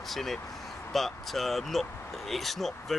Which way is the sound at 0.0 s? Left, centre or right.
Centre.